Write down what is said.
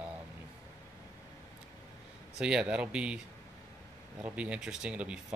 So yeah, that'll be interesting. It'll be fun.